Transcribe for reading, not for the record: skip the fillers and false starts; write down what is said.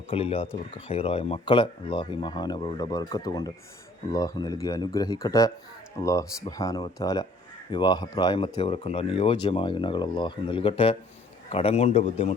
മക്കളില്ലാത്തവർക്ക് ഹൈറായ മക്കളെ അള്ളാഹു മഹാനവറുടെ ബർക്കത്ത് കൊണ്ട് അള്ളാഹു നൽകി അനുഗ്രഹിക്കട്ടെ. അള്ളാഹു സുബ്ഹാനഹു വതആല വിവാഹപ്രായമെത്തിയവർക്കുണ്ട് അനുയോജ്യമായ ഇണകൾ അള്ളാഹു നൽകട്ടെ. കടം കൊണ്ട് ബുദ്ധിമുട്ട്.